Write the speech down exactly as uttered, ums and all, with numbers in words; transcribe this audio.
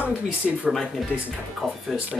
Something to be said for making a decent cup of coffee first thing.